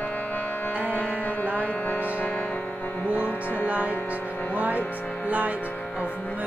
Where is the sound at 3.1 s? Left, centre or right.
Left.